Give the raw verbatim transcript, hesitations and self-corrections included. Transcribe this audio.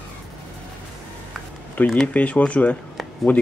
तो ये face wash जो है वो।